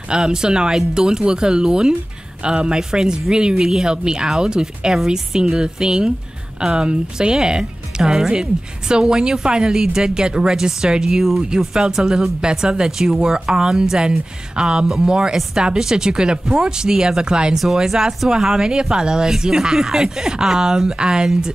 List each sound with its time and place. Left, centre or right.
0.1 s speech: centre